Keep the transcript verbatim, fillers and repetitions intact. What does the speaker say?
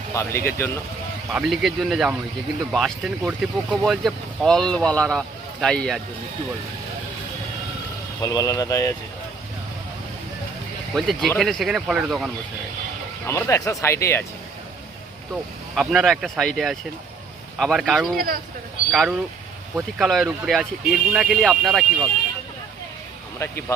পাবলিকের জন্য। পাবলিকের জন্য জাম হয়েছে, কিন্তু বাস স্ট্যান্ড কর্তৃপক্ষ বলছে ফলওয়ালারা দায়ী এর জন্য, কী বলবেন? ফলওয়ালারা দায়ী আছে। বলছে যেখানে সেখানে ফলের দোকান বসে গেছে। আমরা তো একশো সাইডেই আছি। তো আপনারা একটা সাইডে আছেন, আবার কারু কারুর প্রতীক্ষালয়ের উপরে আছে, এগুনাকে নিয়ে আপনারা কী ভাবছেন? আমরা কি?